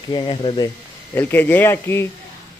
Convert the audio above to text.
Aquí en RD. El que llegue aquí.